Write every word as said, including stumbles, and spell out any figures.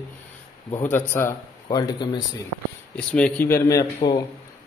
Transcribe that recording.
बहुत अच्छा क्वालिटी का मशीन। इसमें एक ही बार में आपको।